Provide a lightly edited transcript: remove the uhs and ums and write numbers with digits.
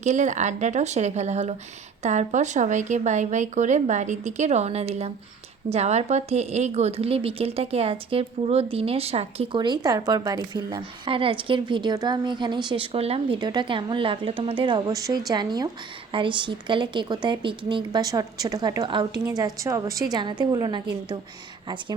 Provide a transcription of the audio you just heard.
বিকেলের আড্ডাটাও সেরে ফেলা হলো। তারপর সবাইকে বাই বাই করে বাড়ির দিকে রওনা দিলাম। যাওয়ার পথে এই গোধূলি বিকেলটাকে আজকের পুরো দিনের সাক্ষী করেই তারপর বাড়ি ফিরলাম। আর আজকের ভিডিওটা আমি এখানেই শেষ করলাম। ভিডিওটা কেমন লাগলো তোমাদের অবশ্যই জানিও। আর এই শীতকালে কে কোথায় পিকনিক বা ছোটোখাটো আউটিংয়ে যাচ্ছ অবশ্যই জানাতে ভুলো না কিন্তু। আজকের।